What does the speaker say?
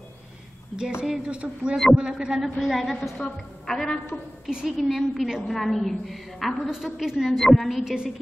जैसे ही दोस्तों पूरा गूगल आपके सामने खुल जाएगा दोस्तों, अगर आपको किसी की नेम बनानी है, आपको दोस्तों किस नेम से बनानी है, जैसे कि।